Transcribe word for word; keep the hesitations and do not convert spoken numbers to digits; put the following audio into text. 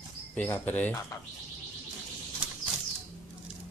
Piye kabare?